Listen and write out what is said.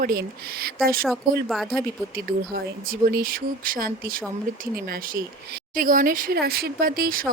করেন, তার সকল বাধা বিপত্তি দূর হয়, জীবনে সুখ শান্তি সমৃদ্ধি নেমে আসে। শ্রী গণেশের আশীর্বাদেই।